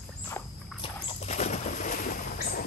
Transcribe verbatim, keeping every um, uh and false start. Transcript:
(no speech)